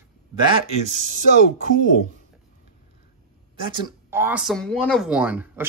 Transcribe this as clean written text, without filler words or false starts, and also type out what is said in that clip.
That is so cool. That's an awesome one of one, a